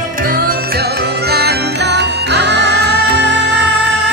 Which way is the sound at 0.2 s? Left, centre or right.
Right.